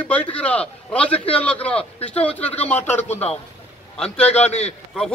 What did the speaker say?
బయటకు రా, రాజకీయాల్లోకి రా, ఇష్టం వచ్చినట్టుగా మాట్లాడుకుందాం. అంతేగాని.